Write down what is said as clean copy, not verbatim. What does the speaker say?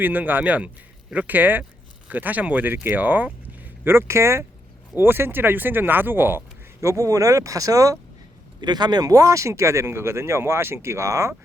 있는가 하면 이렇게 다시 한번 보여드릴게요. 이렇게 5cm나 6cm 놔두고 이 부분을 파서 이렇게 하면 모아 심기가 되는 거거든요. 모아 심기가.